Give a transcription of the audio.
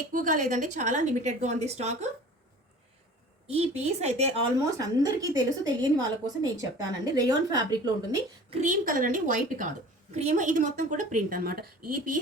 ఎక్కువగా లేదండి, చాలా లిమిటెడ్గా ఉంది స్టాక్. ఈ పీస్ అయితే ఆల్మోస్ట్ అందరికీ తెలుసు, తెలియని వాళ్ళ కోసం నేను చెప్తానండి. రేయాన్ ఫ్యాబ్రిక్లో ఉంటుంది, క్రీమ్ కలర్ అండి, వైట్ కాదు, క్రీమ్. ఇది మొత్తం కూడా ప్రింట్ అనమాట. ఈ పీస్.